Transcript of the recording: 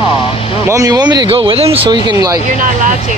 Mom, you want me to go with him so he can like... You're not allowed to.